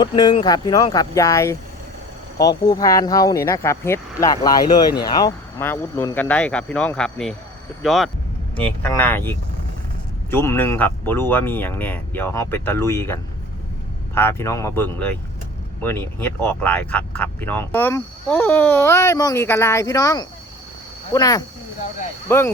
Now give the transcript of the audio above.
จุดหนึ่งครับพี่น้องครับ ยายของภูพานเฮานี่นะครับ เห็ดหลากหลายเลยนี่ เอามาอุดหนุนกันได้ครับพี่น้องครับ นี่สุดยอด นี่ทางหน้าอีกจุ่มหนึ่งครับ บ่รู้ว่ามีหยังแน่ เดี๋ยวเฮาไปตะลุยกัน พาพี่น้องมาเบิ่งเลย มื้อนี้เห็ดออกหลายคักครับพี่น้อง ผม โอ้ย มองนี่ก็หลายพี่น้อง พู้นนะ เบิ่ง